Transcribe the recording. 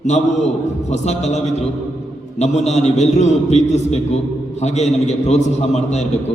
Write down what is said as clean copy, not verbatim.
ನಾವು ಹೊಸ ಕಲಾವಿದರು, ನಮ್ಮನ್ನು ನೀವೆಲ್ಲರೂ ಪ್ರೀತಿಸಬೇಕು, ಹಾಗೆ ನಮಗೆ ಪ್ರೋತ್ಸಾಹ ಮಾಡ್ತಾ ಇರಬೇಕು.